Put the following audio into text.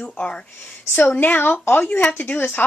So now all you have to do is hop